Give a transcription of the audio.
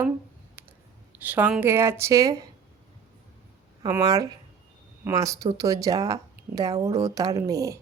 সঙ্গে আছে আমার মাসতুতো জা, দেওর ও তার মেয়ে।